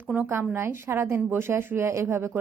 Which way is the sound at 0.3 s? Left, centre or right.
Right.